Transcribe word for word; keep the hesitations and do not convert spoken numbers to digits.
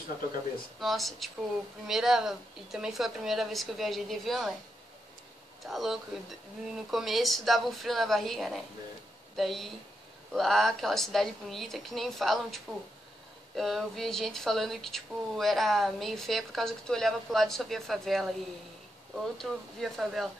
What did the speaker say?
Na tua cabeça? Nossa, tipo, primeira. E também foi a primeira vez que eu viajei de avião, né? Tá louco. No começo dava um frio na barriga, né? É. Daí, lá, aquela cidade bonita que nem falam, tipo... Eu vi gente falando que, tipo, era meio feia por causa que tu olhava pro lado e só via favela e outro via favela.